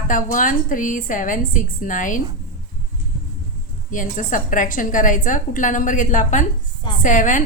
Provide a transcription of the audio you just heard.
आता 13769 यांचं सबट्रॅक्शन करायचं. कुठला नंबर घेतला आपण? 7.